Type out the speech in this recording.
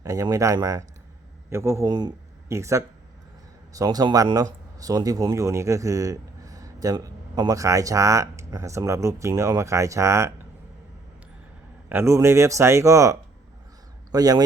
ยังไม่ได้มา เดี๋ยวก็คงอีกสัก2-3 วันเนาะโซนที่ผมอยู่นี่ก็คือ จะเอามาขายช้าสำหรับรูปจริงนะเอามาขายช้า รูปในเว็บไซต์ก็ยังไม่